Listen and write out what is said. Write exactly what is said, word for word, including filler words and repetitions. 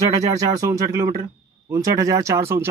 उनसठ हज़ार चार सौ उनसठ किलोमीटर, उनसठ हज़ार चार सौ उनचास।